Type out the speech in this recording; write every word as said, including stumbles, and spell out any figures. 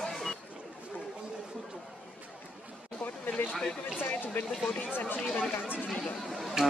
Important village pilgrimage site built in the fourteenth century by the Counts of Riga.